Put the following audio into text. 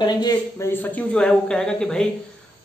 करेंगे, सचिव जो है वो कहेगा कि भाई।